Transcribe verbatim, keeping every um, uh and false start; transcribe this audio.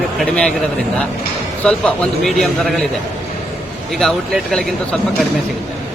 ಕಡಿಮೆ ಆಗಿರೋದ್ರಿಂದ ಸ್ವಲ್ಪ ಒಂದು ಮೀಡಿಯಂ ದರಗಳಿದೆ. ಈಗ ಔಟ್ಲೆಟ್ಗಳಿಗಿಂತ ಸ್ವಲ್ಪ ಕಡಿಮೆ ಸಿಗುತ್ತೆ.